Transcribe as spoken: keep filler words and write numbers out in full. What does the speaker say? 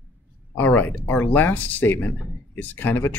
All right, our last statement is kind of a